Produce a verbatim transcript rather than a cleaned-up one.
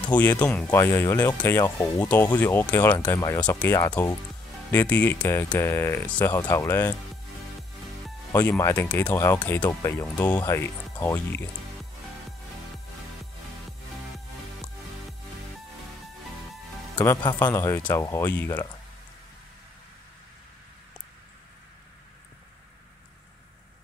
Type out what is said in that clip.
套嘢都唔貴嘅，如果你屋企有好多，好似我屋企可能計埋有十幾廿套呢一啲嘅嘅水喉頭呢，可以買定幾套喺屋企度備用都係可以嘅。咁樣拍返落去就可以㗎啦。